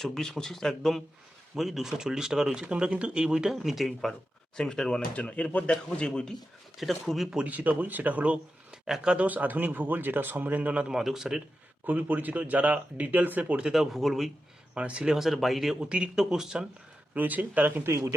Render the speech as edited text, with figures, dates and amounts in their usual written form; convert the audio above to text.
24-25 একদম বই 240 টাকা রয়েছে। তোমরা কিন্তু এই বইটা নিতেই পারো সেমিস্টার ওয়ানের জন্য। এরপর দেখাবো যে বইটি, সেটা খুবই পরিচিত বই, সেটা হলো একাদশ আধুনিক ভূগোল, যেটা সমরেন্দ্রনাথ মাদক স্যারের, খুবই পরিচিত। যারা ডিটেলসে পড়তে দাও ভূগোল বই, মানে সিলেবাসের বাইরে অতিরিক্ত কোশ্চান রয়েছে, তারা কিন্তু এই বইটা।